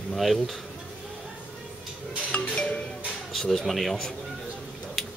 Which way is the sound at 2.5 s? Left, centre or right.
Centre.